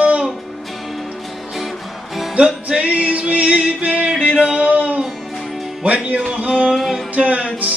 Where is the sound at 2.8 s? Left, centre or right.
Right.